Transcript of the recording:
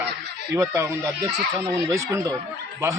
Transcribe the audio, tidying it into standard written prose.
ಇವತ್ತು ಆ ಒಂದು ಅಧ್ಯಕ್ಷ ಸ್ಥಾನವನ್ನು ವಹಿಸಿಕೊಂಡು ಬಹಳ.